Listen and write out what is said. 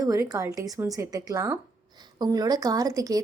ஒரு 1/4 டீஸ்பூன் சேர்த்துக்கலாம். உங்களோட காரத்துக்கு.